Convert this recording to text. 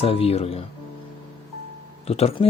Вірою. Доторкнись.